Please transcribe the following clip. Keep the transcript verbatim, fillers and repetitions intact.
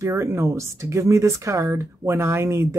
Spirit knows to give me this card when I need this.